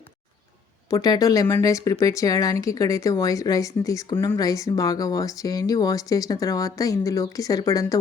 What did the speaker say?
Potato lemon rice prepare చేయడానికి ఇక్కడైతే రైస్ని తీసుకున్నాం. రైస్ని బాగా వాష్ చేయండి. వాష్ చేసిన తర్వాత ఇందులోకి సరిపడంత